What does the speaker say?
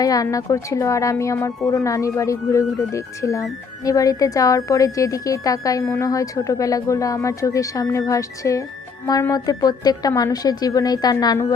রান্না করছিল আর আমি আমার পুরো নানি বাড়ি ঘুরে ঘুরে দেখছিলাম। নানি বাড়িতে যাওয়ার পরে যেদিকেই তাকাই মনে হয় ছোটোবেলাগুলো আমার চোখের সামনে ভাসছে। আমার মতে প্রত্যেকটা মানুষের জীবনেই তার নানু।